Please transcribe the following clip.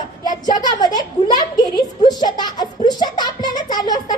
या जगामध्ये गुलामगिरी, स्पृश्यता, अस्पृश्यता आपल्याला चालू असताना.